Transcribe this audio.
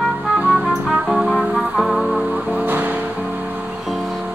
(no speech)